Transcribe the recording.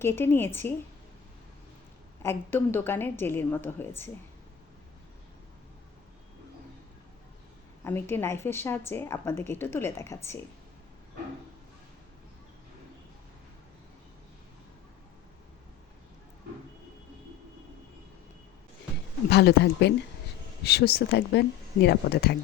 কেটে নিয়েছি, একদম দোকানের জেলির মতো হয়েছে। আমি একটি নাইফের সাহায্যে আপনাদেরকে একটু তুলে দেখাচ্ছি। ভালো থাকবেন, সুস্থ থাকবেন, নিরাপদে থাকবেন।